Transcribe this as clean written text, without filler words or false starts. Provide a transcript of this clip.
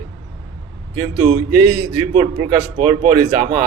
কিন্তু এই রিপোর্ট প্রকাশ পরপরই জামাত।